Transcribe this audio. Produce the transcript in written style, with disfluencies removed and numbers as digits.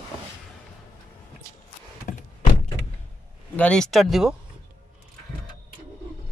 গাড়ি স্টার্ট দিব।